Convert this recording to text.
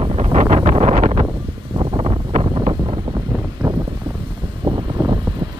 (no speech)